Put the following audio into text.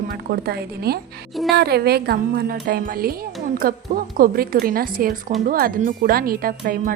ಮಾಡಿಕೊಡ್ತಾ ಇದ್ದೀನಿ. ಇನ್ನು ರವೆ ಗಮ್ ಅನ್ನೋ ಟೈಮಲ್ಲಿ ಒಂದು ಕಪ್ಪು ಕೊಬ್ಬರಿ ತುರಿನ ಸೇರಿಸ್ಕೊಂಡು ಅದನ್ನು ಕೂಡ ನೀಟಾಗಿ ಫ್ರೈ.